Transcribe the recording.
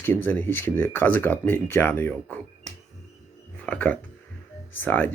Kimsenin hiç kimseye kazık atma imkanı yok. Fakat sadece